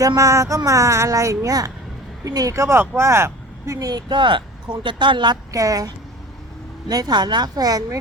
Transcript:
จะมาก็มาอะไรอย่างเงี้ย พี่นีก็บอกว่าพี่นีก็คงจะต้อนรับแก ในฐานะแฟนไม่